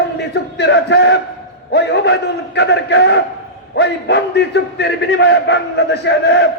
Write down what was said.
বন্দি চুক্তি রয়েছে, ওই ওবায়দুল কাদেরকে ওই বন্দি চুক্তির বিনিময়ে বাংলাদেশে এনে।